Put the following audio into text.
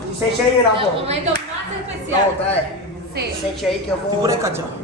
Sente aí, meu amor. É o momento mais especial. Pronto, é. Sim. Sente aí que eu vou. Segura aí, Kátia.